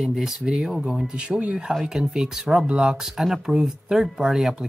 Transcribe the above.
In this video, I'm going to show you how you can fix Roblox unapproved third-party application.